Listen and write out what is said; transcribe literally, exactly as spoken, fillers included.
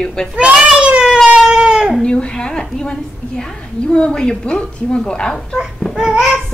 With the new hat. You wanna, yeah, you wanna wear your boots. You wanna go out.